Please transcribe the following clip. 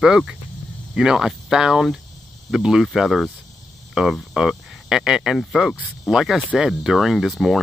Spoke. You know, I found the blue feathers of and folks, like I said during this morning.